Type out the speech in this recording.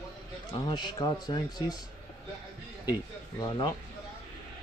H 4 5 6 I. Voilà.